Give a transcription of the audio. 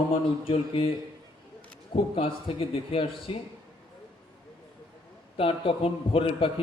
রহমান উজ্জ্বলকে খুব কাছ থেকে দেখে আসছি। তার তখন ভোরের পাখি।